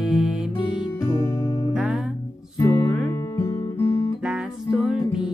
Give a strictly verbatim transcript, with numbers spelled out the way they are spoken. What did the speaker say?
미, 도, 라, 솔, 라, 솔, 미.